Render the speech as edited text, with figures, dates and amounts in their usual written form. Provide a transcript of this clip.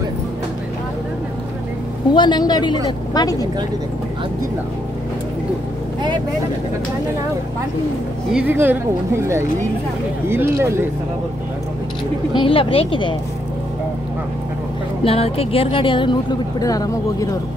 ಹೂವು ನಂಗೆ ಗಾಡೀಲಿದೆ, ಮಾಡಿದ್ದೀನಿ. ಅದಿಲ್ಲ, ಇದು ಈಗ ಇರ್ಕು ஒன்றும் இல்லை, ಇಲ್ಲ ಇಲ್ಲ. ಇಲ್ಲ, ಬ್ರೇಕ್ ಇದೆ. ನಾನು ಅದಕ್ಕೆ ಗೇರ್ ಗಾಡಿ ಆದರೆ ನೂಟ್ಲು ಬಿಟ್ಬಿಟ್ರೆ ಆರಾಮಾಗಿ ಹೋಗಿರೋರು.